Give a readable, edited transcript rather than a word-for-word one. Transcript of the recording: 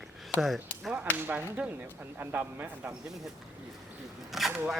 ใช่ เพราะอันบางเรื่องเนี่ยอันดำไหมอันดำที่มันเห็ดอีก ไม่รู้ว่า